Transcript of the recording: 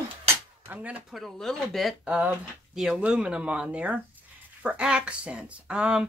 I'm going to put a little bit of the aluminum on there for accents.